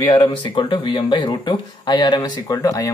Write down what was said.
VRMS equal to Vm by root 2, IRMS equal to Im.